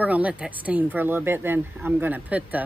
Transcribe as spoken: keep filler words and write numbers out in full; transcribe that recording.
We're gonna let that steam for a little bit, then I'm gonna put the